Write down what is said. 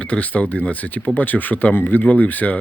311 і побачив, що там відвалився.